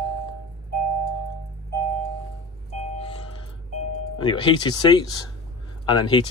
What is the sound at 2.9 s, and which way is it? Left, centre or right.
Music, centre.